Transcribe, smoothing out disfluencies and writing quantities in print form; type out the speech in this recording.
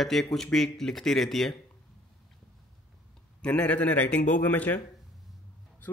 है, कुछ भी लिखती रहती है। નન્ના, તને રાઇટિંગ બહુ ગમે છે?